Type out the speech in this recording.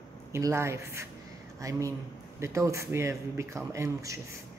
In life, I mean, the thoughts we have, we become anxious.